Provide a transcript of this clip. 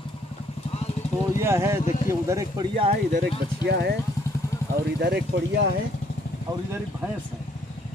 तो यह है, देखिए उधर एक पड़िया है, इधर एक बछिया है और इधर एक पड़िया है और इधर एक भैंस है।